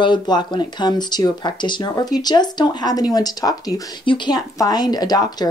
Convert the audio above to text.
Roadblock when it comes to a practitioner, or if you just don't have anyone to talk to, you can't find a doctor.